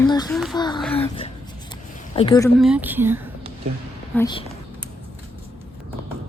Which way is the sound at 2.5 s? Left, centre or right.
Centre.